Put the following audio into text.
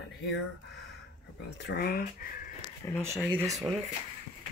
Here are both dry, and I'll show you this one.